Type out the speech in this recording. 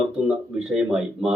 ഉണർത്തുന്ന വിഷയമായി.